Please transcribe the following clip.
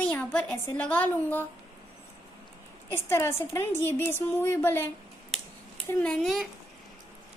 यहाँ पर ऐसे लगा लूँगा इस तरह से। फ्रेंड्स ये भी इसमें मूवेबल है। फिर मैंने।